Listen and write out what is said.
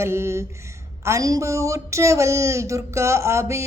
அன்பு உற்றவள் துர்கா.